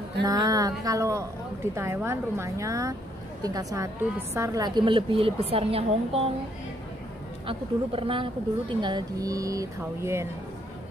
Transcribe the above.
Nah, kalau di Taiwan rumahnya tingkat satu besar lagi, melebihi besarnya Hong Kong. Aku dulu tinggal di Taoyuan.